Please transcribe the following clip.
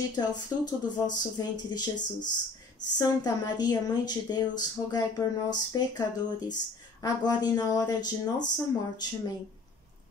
É o fruto do vosso ventre, Jesus. Santa Maria, Mãe de Deus, rogai por nós, pecadores, agora e na hora de nossa morte. Amém.